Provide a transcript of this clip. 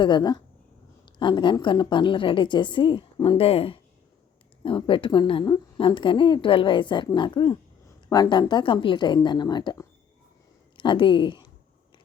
కదా, అందుకని కొన్ని పనులు రెడీ చేసి ముందే పెట్టుకున్నాను. అందుకని 12 అయ్యేసరికి నాకు వంట అంతా కంప్లీట్ అయిందన్నమాట. అది.